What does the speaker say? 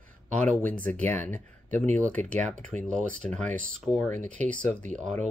Auto wins again. Then when you look at gap between lowest and highest score, in the case of the auto